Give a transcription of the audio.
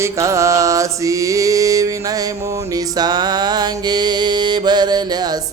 कासी विनय मुनी सांगे भरल्या.